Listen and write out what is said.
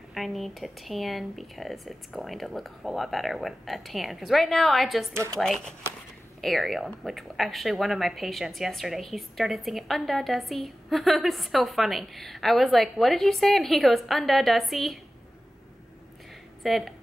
I need to tan because it's going to look a whole lot better with a tan, because right now I just look like Ariel, which actually one of my patients yesterday, he started singing Under the Sea. It was so funny. I was like, what did you say? And he goes, Under the Sea. I said,